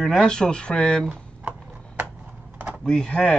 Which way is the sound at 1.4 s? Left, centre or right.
Right.